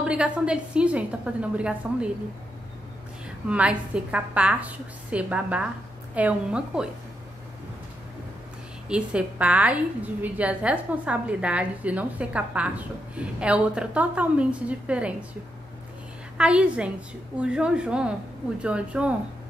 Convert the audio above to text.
Obrigação dele. Sim, gente, tá fazendo a obrigação dele. Mas ser capacho, ser babá, é uma coisa. E ser pai, dividir as responsabilidades e não ser capacho, é outra totalmente diferente. Aí, gente, o João João, o John John,